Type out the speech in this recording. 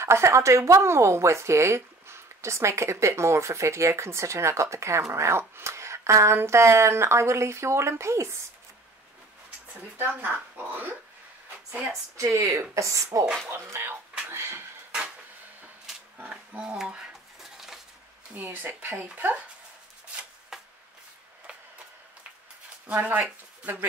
I think I'll do one more with you, just make it a bit more of a video considering I got the camera out, and then I will leave you all in peace. So we've done that one. So let's do a small one now. Right, more music paper. I like the